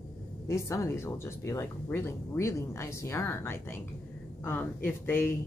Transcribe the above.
Some of these will just be like really, really nice yarn, I think, if they